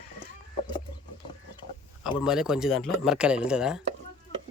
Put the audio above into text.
అప్పుడు మళ్ళీ కొంచెం దాంట్లో మిరపకాయలు అంతేనా?